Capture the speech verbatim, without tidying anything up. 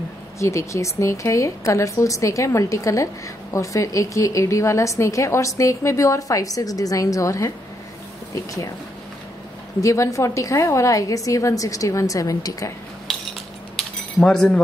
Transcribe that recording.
ये देखिए स्नेक है, ये कलरफुल स्नेक है, मल्टी कलर। और फिर एक ये एडी वाला स्नेक है, और स्नेक में भी और five six design और हैं। देखिए आप, ये वन फोर्टी का है और I guess ये one sixty one seventy का है। मार्जिन।